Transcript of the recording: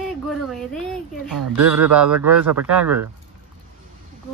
गोरु भयो रे के अरे। देब्रे त आज गएछ त, कहाँ गयो?